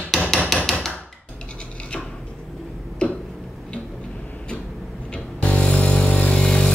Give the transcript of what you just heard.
(no speech)